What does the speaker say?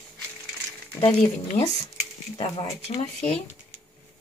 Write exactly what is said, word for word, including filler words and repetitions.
Дави вниз. Давай, Тимофей.